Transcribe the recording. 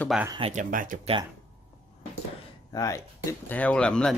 Số 3 230k. Rồi tiếp theo là lên.